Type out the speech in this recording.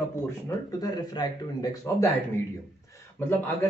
Proportional to the refractive index of that medium. मतलब अगर